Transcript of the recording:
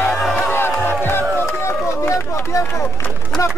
Tiempo, tiempo, tiempo, tiempo.